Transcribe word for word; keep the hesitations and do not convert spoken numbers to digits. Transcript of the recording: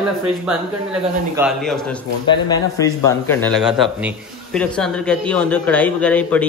मैं फ्रिज बंद करने लगा था, निकाल लिया उसने स्पून। पहले मैं ना फ्रिज बंद करने लगा था अपनी, फिर अक्सर अंदर कहती है अंदर कढ़ाई वगैरह ही पड़ी।